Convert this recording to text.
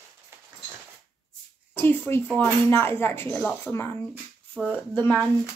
2, 3, 4. I mean, that is actually a lot for the man.